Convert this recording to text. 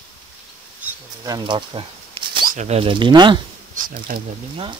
Să vedem dacă se vede bine. Se vede bine.